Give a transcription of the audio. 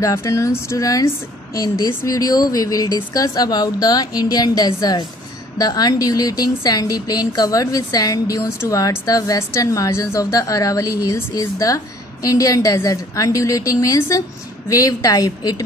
Good afternoon students. In this video we will discuss about the Indian desert. The undulating sandy plain covered with sand dunes towards the western margins of the Aravalli Hills is the Indian desert. Undulating means wave type. It